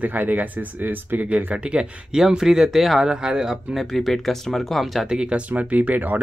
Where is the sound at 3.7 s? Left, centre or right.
Centre.